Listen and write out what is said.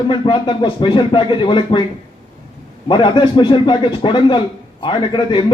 ప్రాంతానికి ఒక special package ఇవ్వలేకపోయింది. మరి అదే స్పెషల్ ప్యాకేజ్ కొడంగల్ ఆయన ఎక్కడైతే